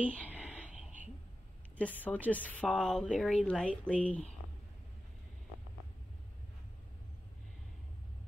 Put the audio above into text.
This will just fall very lightly.